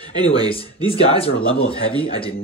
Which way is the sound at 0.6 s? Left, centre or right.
Left.